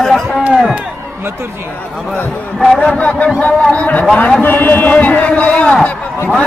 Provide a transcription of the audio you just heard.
मथुरची.